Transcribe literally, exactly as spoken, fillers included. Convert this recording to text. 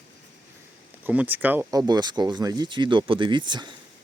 Кому цікаво, обов'язково знайдіть відео, подивіться.